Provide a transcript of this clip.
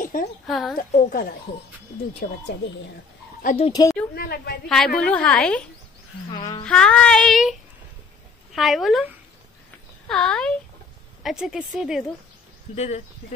हाँ। तो ओकर ही दू ठे बच्चा दे हैं और दू ठे। हाय बोलो, हाय हाय हाय बोलो, हाय। अच्छा किससे दे दो, दे दे।